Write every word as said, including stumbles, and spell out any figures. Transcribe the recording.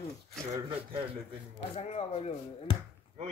No, I'm not tireless anymore. Azange.